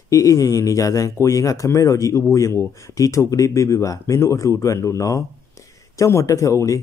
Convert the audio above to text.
အေးအေးငြိမ်ငြိမ်နေကြစမ်း။ကိုရင်ကခမဲတော်ကြီးဥဘိုးရင်ကိုဒီထုပ်ကလေးပေးပေးပါမင်းတို့အလှအတွက်လို့နော်။ကြောက်မော်တက်ခဲ့အောင်လေ။